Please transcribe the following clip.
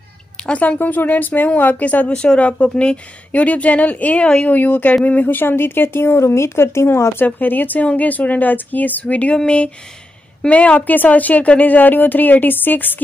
अस्सलाम वालेकुम स्टूडेंट्स, मैं हूं आपके साथ बुशरा और आपको अपने YouTube channel AIOU academy में खुश आमदीद कहती हूं और उम्मीद करती हूं आप सब खैरियत से होंगे। स्टूडेंट, आज की इस वीडियो में मैं आपके साथ शेयर करने जा रही हूँ 386 की।